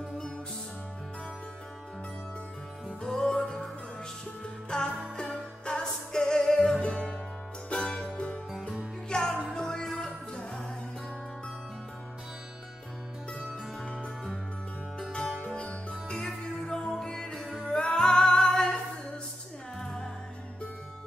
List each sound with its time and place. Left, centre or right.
3.0 s music: centre
4.6 s jingle bell: centre
5.3 s music: centre
6.4 s music: centre
8.1 s music: left
9.1 s music: centre
15.0 s music: centre
15.4 s music: left
16.2 s music: centre
19.8 s music: centre